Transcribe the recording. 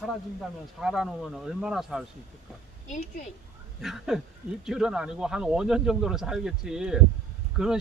사라진다면 살아놓으면 얼마나 살 수 있을까? 일주일. 일주일은 아니고 한 5년 정도는 살겠지. 그런.